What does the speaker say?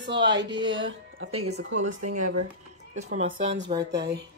This little idea, I think it's the coolest thing ever. It's for my son's birthday.